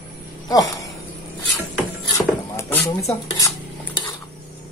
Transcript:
Oh, udah matang pemirsa.